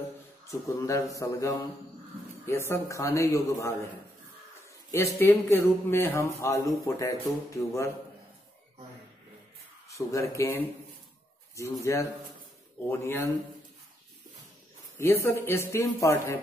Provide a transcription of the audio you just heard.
चुकंदर, सलगम, ये सब खाने योग्य भाग है। स्टेम के रूप में हम आलू, potato, tuber, sugar cane, ginger, onion, ये सब स्टेम पार्ट है।